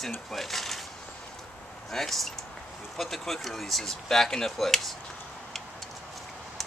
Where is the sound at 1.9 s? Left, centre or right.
Centre.